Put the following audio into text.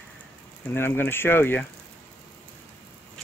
And then I'm going to show you.